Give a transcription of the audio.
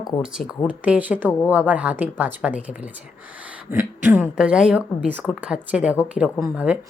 করছে। ঘুরতে এসে তো ও আবার হাতির পাঁচ পা দেখে ফেলেছে। তো যাই হোক, বিস্কুট খাচ্ছে দেখো কীরকমভাবে।